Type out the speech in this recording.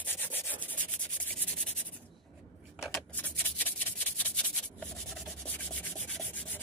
(no speech)